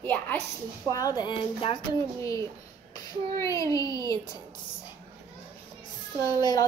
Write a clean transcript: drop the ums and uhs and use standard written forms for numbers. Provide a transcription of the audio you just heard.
Yeah, I sleep wild, and that's gonna be pretty intense. So.